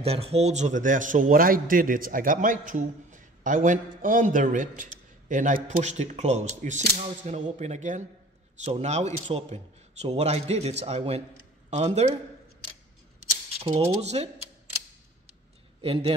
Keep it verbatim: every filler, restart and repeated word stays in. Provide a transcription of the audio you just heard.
That holds over there. So what I did is I got my tool, I went under it, and I pushed it closed. You see how it's gonna open again? So now it's open. So what I did is I went under, close it, and then